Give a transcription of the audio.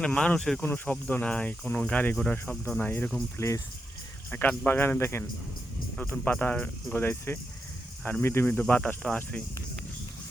মানুষের কোনো শব্দ নাই, কোনো গাড়ি ঘোড়ার শব্দ নাই, এরকম প্লেস। কাঠবাগানে দেখেন নতুন পাতা গজাইছে, আর মৃদু মৃদু বাতাস তো আছেই।